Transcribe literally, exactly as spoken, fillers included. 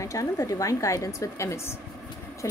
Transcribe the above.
My channel, The Divine Guidance with M S.